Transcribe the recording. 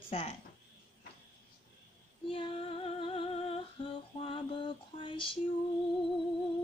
节。耶和华无快手。